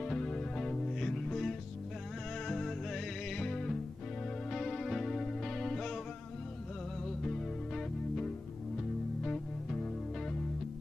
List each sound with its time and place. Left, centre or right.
0.0 s music: centre
7.1 s music: centre